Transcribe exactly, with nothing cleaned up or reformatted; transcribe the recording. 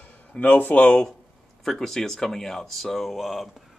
No flow frequency is coming out. So uh,